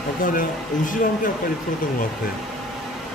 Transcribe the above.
아까 내가 50A까지 풀었던 것 같아.